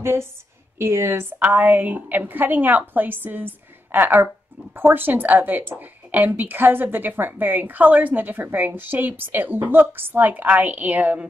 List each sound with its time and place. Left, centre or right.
0.0 s a woman's voice: right